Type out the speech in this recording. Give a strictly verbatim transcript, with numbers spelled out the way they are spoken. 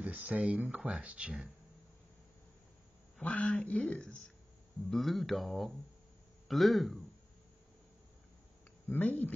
The same question. Why is Blue Dog blue? Maybe.